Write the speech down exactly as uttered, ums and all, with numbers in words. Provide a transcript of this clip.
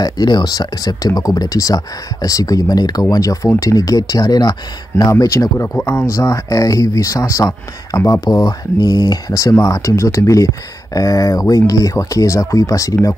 Leo Septemba kumi na tisa, siku ya Jumanne, katika uwanja wa Fountain Gate Arena, na mechi inakwenda kuanza eh, hivi sasa, ambapo ni nasema timu zote mbili eh, wengi wakiweza kuipa asilimia.